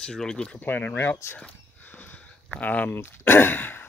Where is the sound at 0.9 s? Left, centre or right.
Left.